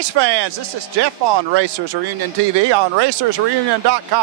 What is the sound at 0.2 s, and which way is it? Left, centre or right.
Speech, right.